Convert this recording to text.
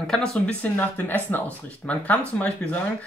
Man kann das so ein bisschen nach dem Essen ausrichten. Man kann zum Beispiel sagen,